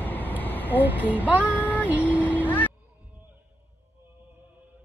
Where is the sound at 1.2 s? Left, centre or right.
Centre.